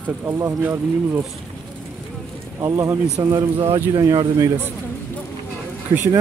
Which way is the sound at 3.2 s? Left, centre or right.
Right.